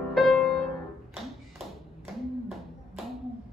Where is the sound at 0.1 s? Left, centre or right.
Centre.